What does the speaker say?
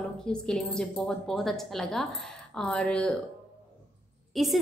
की, उसके लिए मुझे बहुत बहुत अच्छा लगा। और इस।